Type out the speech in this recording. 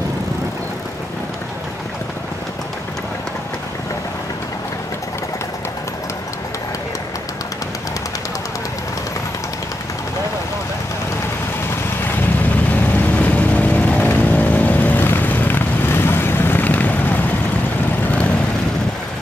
(no speech)